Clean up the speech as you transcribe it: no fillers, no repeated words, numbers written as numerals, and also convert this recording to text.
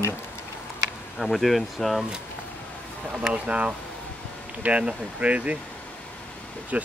And we're doing some kettlebells now. Again, nothing crazy, but just